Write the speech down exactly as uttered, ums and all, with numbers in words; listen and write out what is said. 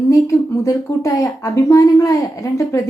എന്നേക്കും മുതൽക്കൂട്ടായ അഭിമാനങ്ങളായ രണ്ട്.